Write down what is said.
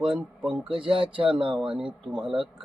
पण पंकजाच्या नावाने तुम्हाला.